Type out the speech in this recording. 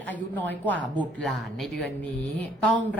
อายุน้อยกว่าบุตรหลานในเดือนนี้ต้อง